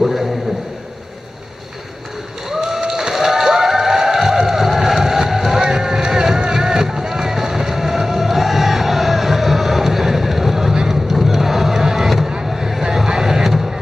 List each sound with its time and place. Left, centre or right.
0.0 s a sound: centre
2.8 s a sound: centre
5.6 s boat: right
10.7 s vehicle: right
11.1 s crowd: centre
12.4 s vehicle: centre
12.8 s vehicle: right